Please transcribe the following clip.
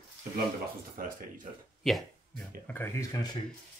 The blunderbuss was the first hit you took. Yeah. Yeah. Okay, he's going to shoot.